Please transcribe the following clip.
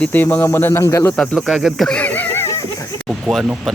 Dito yung mga manananggal, oh, tatlo kagad kami. Ug ano.